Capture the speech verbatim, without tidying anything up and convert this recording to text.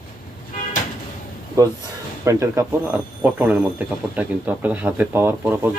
গজ প্যান্টের কাপড় আর কটনের মধ্যে কাপড়টা কিন্তু আপনারা হাতে পাওয়ার পর পর।